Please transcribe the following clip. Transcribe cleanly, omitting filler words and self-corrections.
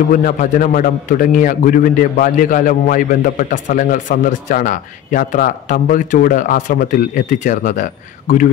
പുന്ന ഭജനമഠം തുടങ്ങിയ ഗുരുവിന്റെ ബാല്യകാലവുമായി ബന്ധപ്പെട്ട സ്ഥലങ്ങൾ സന്ദർശിച്ചാണ് യാത്ര തമ്പചോട് ആശ്രമത്തിൽ എത്തിച്ചേർന്നത്. ഗുരു.